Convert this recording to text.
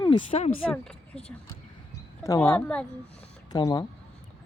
Mi ister misin? Hocam. Tamam. Tamam.